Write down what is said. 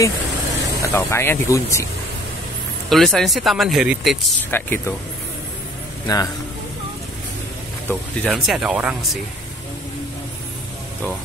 Atau kayaknya dikunci. Tulisannya sih Taman Heritage kayak gitu. Nah, tuh di dalam sih ada orang sih. Tuh.